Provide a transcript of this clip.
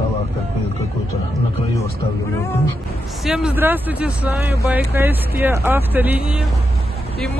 Какую-то на краю оставленную кружку. Всем здравствуйте, с вами Байкальские автолинии. И мы